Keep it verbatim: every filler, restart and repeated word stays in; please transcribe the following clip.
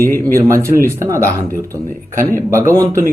మీరు మంచినీళ్ళు ఇస్తే నా దాహం తీరుతుంది. కానీ భగవంతుని.